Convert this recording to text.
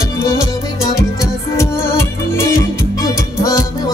เธอไม่กลับจะสักทีคุณเธอไม่